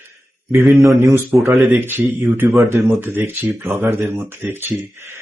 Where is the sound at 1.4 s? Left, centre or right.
Right.